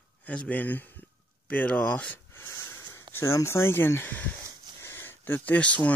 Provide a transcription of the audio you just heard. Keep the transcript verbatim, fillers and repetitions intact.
has been bit off. So I'm thinking that this one.